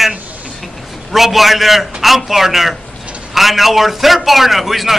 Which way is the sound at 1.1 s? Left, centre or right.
Centre.